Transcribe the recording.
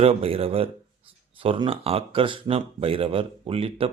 பைரவர், சொர்ண ஆகர்ஷ்ண பைரவர் உள்ளிட்ட.